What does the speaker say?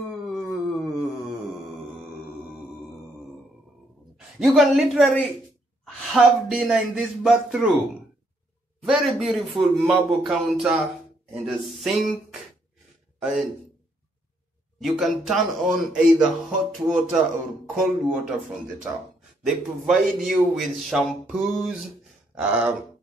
You can literally have dinner in this bathroom. Very beautiful marble counter and a sink. And you can turn on either hot water or cold water from the tap. They provide you with shampoos,